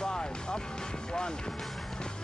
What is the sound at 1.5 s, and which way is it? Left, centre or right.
Speech, centre.